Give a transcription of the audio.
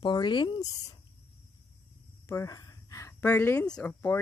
Purlines? Purlines or